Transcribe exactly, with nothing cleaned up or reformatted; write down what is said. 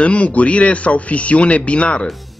Înmugurire sau fisiune binară.